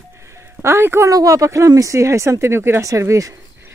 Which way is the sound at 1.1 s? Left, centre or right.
Right.